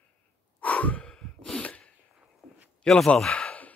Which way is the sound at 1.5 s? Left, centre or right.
Left.